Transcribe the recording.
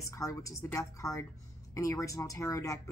Card, which is the Death card in the original tarot deck.